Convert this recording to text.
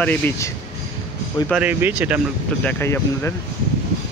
এই বিচ, ওই পারে এই বিচ, এটা আমরা একটু দেখাই আপনাদের।